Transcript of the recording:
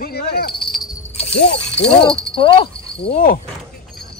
โอ้โห โอ้โห โอ้